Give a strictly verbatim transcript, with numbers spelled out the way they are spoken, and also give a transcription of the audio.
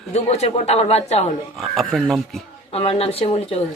দু বছর পর তো আমার বাচ্চা হলো। আ- আপনার নাম কি? আমার নাম শ্যামলী চৌধুরী।